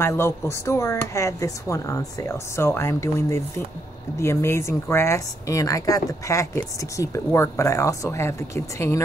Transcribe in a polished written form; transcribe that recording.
My local store had this one on sale, so I'm doing the Amazingrass, and I got the packets to keep it work, but I also have the container.